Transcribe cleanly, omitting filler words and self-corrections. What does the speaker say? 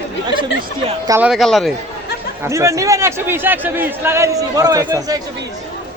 120 টাকা। কালারে কালারে। আচ্ছা। নিবেন নিবেন, 120, 120 লাগাই দিছি, বড় ভাই কইছে 120।